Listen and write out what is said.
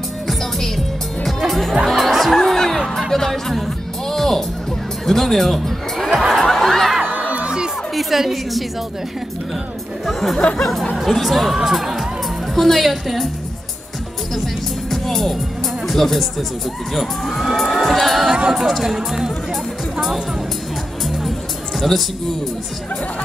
27. 28살. 누나네요. He said she's older. 누나. 어디서 오셨나요? Honnan jöttél? 부다페스트에서 오셨군요. 남자친구 있으신가요?